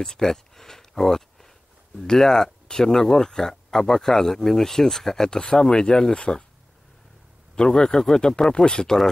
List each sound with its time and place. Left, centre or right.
0.0 s a sound: centre
2.0 s speech: centre
7.5 s speech: left